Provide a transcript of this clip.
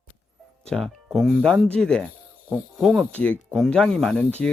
자, 공단지대, 공업지역, 공장이 많은